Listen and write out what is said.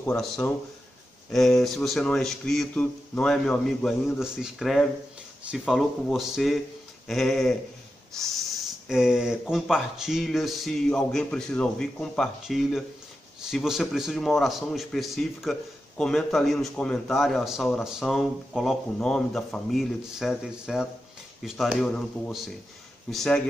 Coração. Se você não é inscrito, não é meu amigo ainda, se inscreve. Se falou com você, compartilha. Se alguém precisa ouvir, compartilha. Se você precisa de uma oração específica, comenta ali nos comentários essa oração, coloca o nome da família, etc, etc. Estarei orando por você. Me segue.